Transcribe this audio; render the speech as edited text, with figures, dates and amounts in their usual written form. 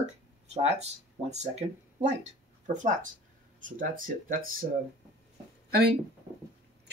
Flats, 1 second, light for flats. So that's it. That's, I mean,